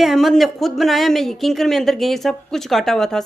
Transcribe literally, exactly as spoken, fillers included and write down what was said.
अहमद ने खुद बनाया, मैं यकीन कर मैं अंदर गई सब कुछ काटा हुआ था।